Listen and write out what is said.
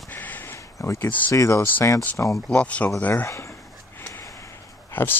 And we can see those sandstone bluffs over there. I've